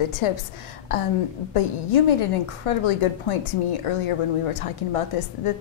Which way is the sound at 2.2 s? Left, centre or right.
Left.